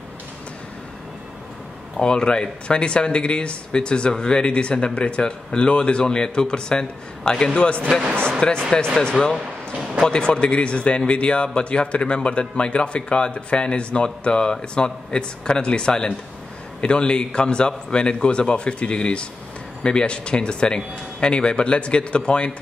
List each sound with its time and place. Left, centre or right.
2.0 s a man's voice: left
10.0 s a man's voice: left